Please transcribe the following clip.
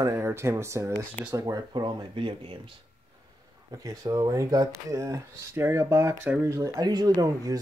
An entertainment center. This is just like where I put all my video games. Okay, so when you got the stereo box, I usually don't use.